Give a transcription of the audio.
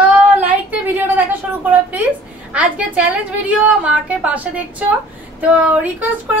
Like দিয়ে ভিডিওটা দেখা শুরু করো প্লিজ। আজকে চ্যালেঞ্জ ভিডিও, মাকে পাশে দেখছো তো রিকোয়েস্ট করে।